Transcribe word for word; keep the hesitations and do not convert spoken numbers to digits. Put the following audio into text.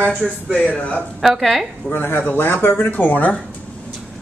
Mattress bed up. Okay. We're gonna have the lamp over in the corner.